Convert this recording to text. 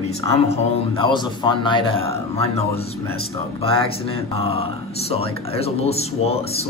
I'm home. That was a fun night. My nose is messed up by accident. So like there's a little swell.